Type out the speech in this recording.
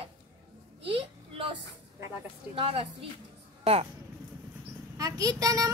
Y la gastritis. Aquí tenemos.